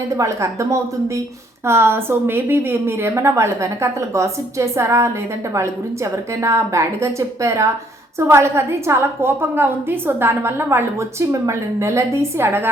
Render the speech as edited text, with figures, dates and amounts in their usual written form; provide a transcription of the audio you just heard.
వాళ్ళకి అర్థమవుతుంది. So maybe మీరు ఏమైనా వాళ్ళ వెనకాతల గాసిప్ చేశారా, లేదంటే వాళ్ళ గురించి ఎవరికైనా బ్యాడ్గా చెప్పారా? సో వాళ్ళకి అది చాలా కోపంగా ఉంది. సో దానివల్ల వాళ్ళు వచ్చి మిమ్మల్ని నిలదీసి అడగాలి.